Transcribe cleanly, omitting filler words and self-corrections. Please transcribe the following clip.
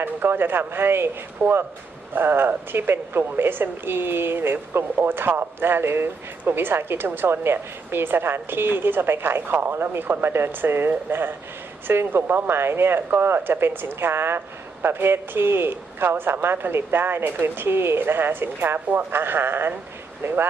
ก็จะทำให้พวก ที่เป็นกลุ่ม SME หรือกลุ่ม OTOP นะคะหรือกลุ่มวิสาหกิจชุมชนเนี่ยมีสถานที่ที่จะไปขายของแล้วมีคนมาเดินซื้อนะคะซึ่งกลุ่มเป้าหมายเนี่ยก็จะเป็นสินค้าประเภทที่เขาสามารถผลิตได้ในพื้นที่นะคะสินค้าพวกอาหารหรือว่า